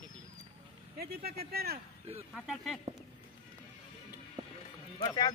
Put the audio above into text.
ए दीपक के पेरा। हाँ, चल फेंक। बस यार।